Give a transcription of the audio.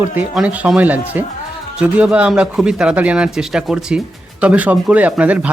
করতে অনেক সময় লাগছে, যদিও বা আমরা খুবই তাড়াতাড়ি আনার চেষ্টা করছি, তবে সবগুলোই আপনাদের।